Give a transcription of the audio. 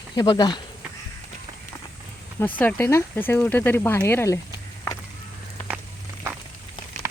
हे बघा, मस्त वाटते ना, जसं कुठेतरी बाहेर आले.